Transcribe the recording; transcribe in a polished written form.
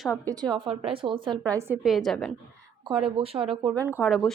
সব কিছু offer price, wholesale প্রাইসে পেয়ে যাবেন। ঘরে বসে অর্ডার করবেন, ঘরে বসে।